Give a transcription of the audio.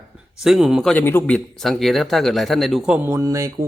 ซึ่งมันก็จะมีลูกบิดสังเกตนะครับถ้าเกิดหลายท่านได้ดูข้อมูลใน